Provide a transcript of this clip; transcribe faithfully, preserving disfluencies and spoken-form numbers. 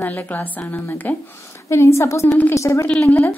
നല്ല ക്ലാസ് ആണെന്നൊക്കെ. ഇനി സപ്പോസ് നിങ്ങൾക്ക് ഇഷ്ടപ്പെട്ടില്ലെങ്കിൽ.